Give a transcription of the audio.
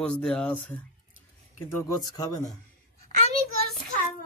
গোস দেওয়া আছে, কিন্তু ও গোস খাবে না। আমি গোস খাবো।